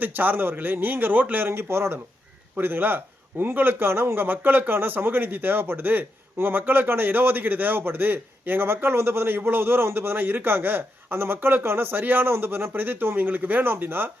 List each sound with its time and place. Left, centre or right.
0.0 s a man's voice: right